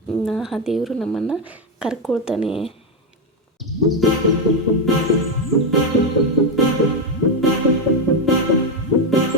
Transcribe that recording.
ಆ ದೇವರು ನಮ್ಮನ್ನು ಕರ್ಕೊಳ್ತಾನೆ.